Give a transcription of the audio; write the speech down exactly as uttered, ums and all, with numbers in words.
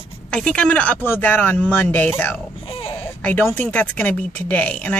I think I'm gonna upload that on Monday though. I don't think that's gonna be today. And I